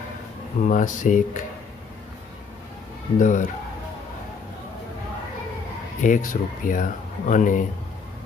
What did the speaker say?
માસિક દર એક્સ રૂપિયા અને.